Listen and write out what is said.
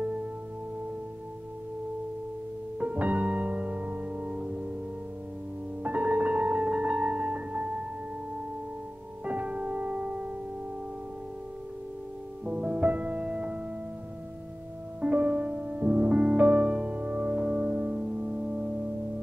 (no speech)